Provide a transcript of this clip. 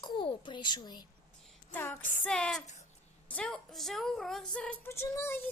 Школу прийшли. Так, все. Вже урок зараз починається.